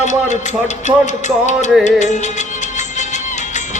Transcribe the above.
আমার ছটফট করে।